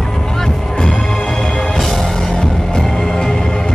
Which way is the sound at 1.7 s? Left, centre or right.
Centre.